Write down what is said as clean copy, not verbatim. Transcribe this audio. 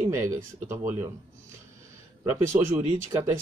megas, eu tava olhando. Para pessoa jurídica até